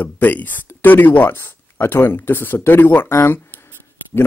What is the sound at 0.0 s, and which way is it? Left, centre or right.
Speech, left.